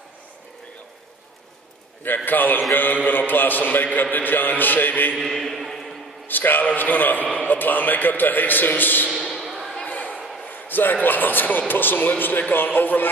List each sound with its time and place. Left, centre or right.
2.0 s a man's voice: left
5.2 s mantra: centre
6.2 s a man's voice: left
9.4 s a sound: centre
9.8 s a sound: left
10.4 s a man's voice: left